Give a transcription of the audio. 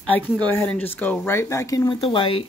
I can go ahead and just go right back in with the white.